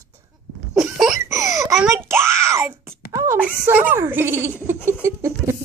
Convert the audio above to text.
I'm a cat. Oh, I'm sorry.